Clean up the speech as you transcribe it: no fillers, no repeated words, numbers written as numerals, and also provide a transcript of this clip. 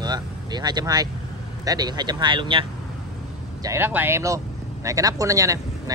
Ngựa điện 220, test điện 220 luôn nha. Chạy rất là em luôn. Này cái nắp của nó nha nè.